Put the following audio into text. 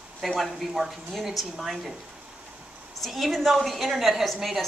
They wanted to be more community-minded. See, even though the internet has made us